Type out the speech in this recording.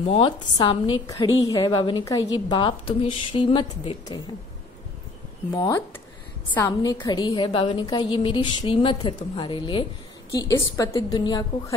मौत सामने खड़ी है, बाबा ने कहा ये बाप तुम्हें श्रीमत देते हैं। मौत सामने खड़ी है, बाबा ने कहा ये मेरी श्रीमत है तुम्हारे लिए कि इस पतित दुनिया को।